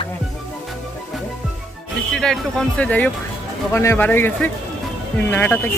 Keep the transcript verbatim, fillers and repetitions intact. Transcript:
বৃষ্টিটা একটু কমছে, যাই হোক ওখানে বাড়াই গেছে। নাটা থেকে।